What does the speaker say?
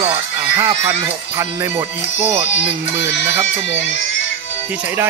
ลอด 5,000 6,000 ในโหมด Eco 10,000 นะครับ ชั่วโมง ที่ใช้ได้